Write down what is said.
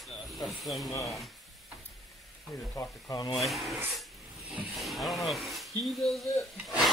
Custom, I need to talk to Konway. I don't know if he does it.